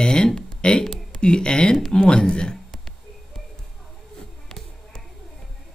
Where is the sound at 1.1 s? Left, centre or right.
Centre.